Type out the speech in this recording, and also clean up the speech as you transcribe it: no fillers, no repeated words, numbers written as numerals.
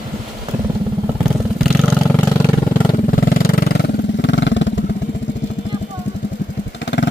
(no speech)